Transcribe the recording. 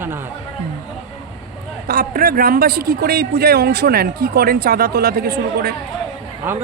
তা আপনারা গ্রামবাসী কি করে এই পূজায় অংশ নেন, কি করেন চাঁদা তোলা থেকে শুরু করে? আমরা।